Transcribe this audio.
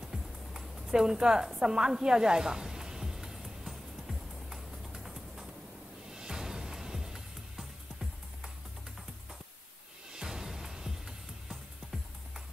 से उनका सम्मान किया जाएगा।